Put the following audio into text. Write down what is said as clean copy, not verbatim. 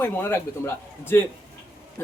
মনে রাখবে তোমরা যে।